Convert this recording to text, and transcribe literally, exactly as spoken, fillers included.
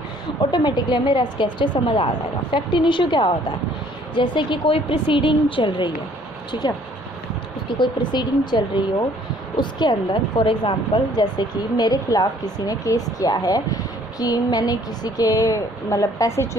Automatically हमें race गेस्टे समझ आ जाएगा। Fact in issue क्या होता है, जैसे कि कोई प्रोसीडिंग चल रही है, ठीक है, उसकी कोई प्रोसीडिंग चल रही हो, उसके अंदर फॉर एग्जांपल जैसे कि मेरे ख़िलाफ़ किसी ने केस किया है कि मैंने किसी के मतलब पैसे।